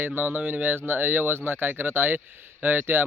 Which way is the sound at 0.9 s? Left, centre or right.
Right.